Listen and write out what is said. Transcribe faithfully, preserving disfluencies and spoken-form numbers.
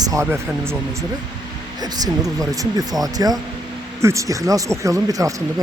Sahabe Efendimiz olmak üzere hepsinin ruhları için bir Fatiha, üç İhlas okuyalım bir taraftan da.